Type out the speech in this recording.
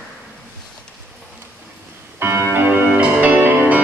(no speech)